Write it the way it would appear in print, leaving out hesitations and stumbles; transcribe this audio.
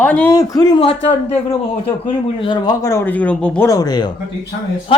아니 그림 화자인데 그러면 저 그림 그리는 사람 화가라고 그러지 그럼 뭐라 그래요? 그것도 입창했어.